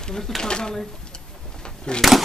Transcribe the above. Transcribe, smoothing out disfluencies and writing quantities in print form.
To wiesz, to trzeba dalej.